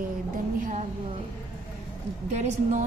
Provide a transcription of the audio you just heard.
Then we have there is no